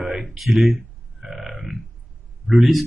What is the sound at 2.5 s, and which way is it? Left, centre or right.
Speech, centre.